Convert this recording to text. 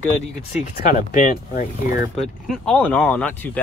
Good, you can see it's kind of bent right here, but all in all, not too bad.